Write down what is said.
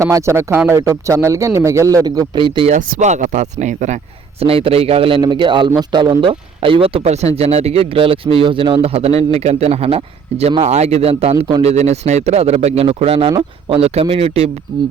ಸಮಾಚಾರ ಕನ್ನಡ ಯೂಟ್ಯೂಬ್ ಚಾನಲ್ಗೆ ನಿಮಗೆಲ್ಲರಿಗೂ ಪ್ರೀತಿಯ ಸ್ವಾಗತ ಸ್ನೇಹಿತರೆ. ಸ್ನೇಹಿತರೆ, ಈಗಾಗಲೇ ನಿಮಗೆ ಆಲ್ಮೋಸ್ಟ್ ಆಲ್ ಒಂದು 50% ಜನರಿಗೆ ಗೃಹಲಕ್ಷ್ಮಿ ಯೋಜನೆ ಒಂದು 18ನೇ ಕಂತಿನ ಹಣ ಜಮಾ ಆಗಿದೆ ಅಂತ ಅಂದ್ಕೊಂಡಿದ್ದೇನೆ ಸ್ನೇಹಿತರೆ. ಅದರ ಬಗ್ಗೆಯೂ ಕೂಡ ನಾನು ಒಂದು ಕಮ್ಯುನಿಟಿ.